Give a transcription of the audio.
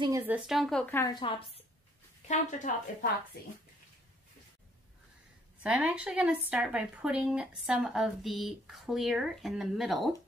Is the Stonecoat Countertop Epoxy. So I'm actually going to start by putting some of the clear in the middle.